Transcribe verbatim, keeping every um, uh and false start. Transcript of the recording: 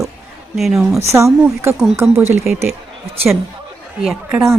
నేను సామూహిక కుంకుమ పూజలకైతే వచ్చాను. ఎక్కడ?